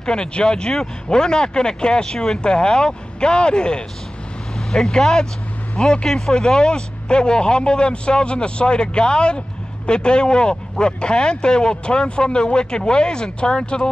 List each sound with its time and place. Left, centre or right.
0.0 s speech: left